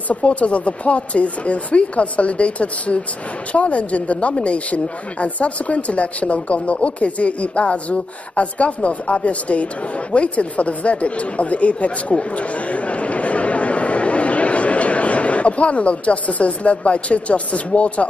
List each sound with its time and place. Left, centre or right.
0.1 s speech: left